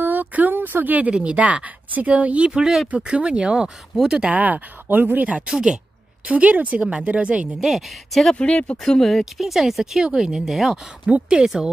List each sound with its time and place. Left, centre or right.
0.0 s a sound: right
1.1 s speech: right
4.4 s speech: right
5.5 s speech: centre
6.2 s speech: right
7.6 s speech: centre
8.4 s speech: left
8.8 s speech: centre
9.2 s speech: centre
11.1 s speech: right